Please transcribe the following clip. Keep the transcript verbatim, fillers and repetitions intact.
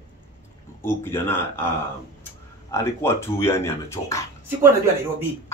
Huyu kijana uh, alikuwa tu yani amechoka. Sikuwa najua Nairobi.